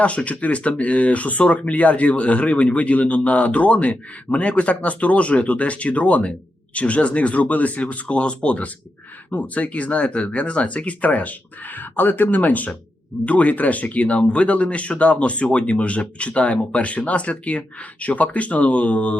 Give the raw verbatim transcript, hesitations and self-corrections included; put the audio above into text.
Що чотириста, е, що сорок мільярдів гривень виділено на дрони, мене якось так насторожує, то де ж ті дрони? Чи вже з них зробили сільськогосподарські? Ну, це якийсь, знаєте, я не знаю, це якийсь треш. Але тим не менше, другий треш, який нам видали нещодавно, сьогодні ми вже читаємо перші наслідки, що фактично.